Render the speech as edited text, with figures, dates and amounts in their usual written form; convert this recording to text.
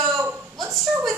So let's start with